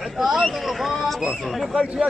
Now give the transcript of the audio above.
تبارك الله.